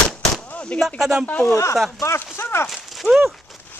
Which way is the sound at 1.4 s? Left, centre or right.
Left.